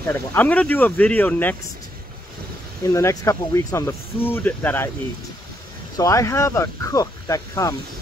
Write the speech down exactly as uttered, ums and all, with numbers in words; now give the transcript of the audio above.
Incredible. I'm gonna do a video next, in the next couple of weeks on the food that I eat. So I have a cook that comes.